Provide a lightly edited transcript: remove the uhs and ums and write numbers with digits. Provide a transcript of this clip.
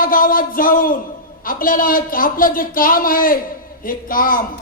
गावात जाऊन आपल्याला आपलं जे काम आहे हे काम.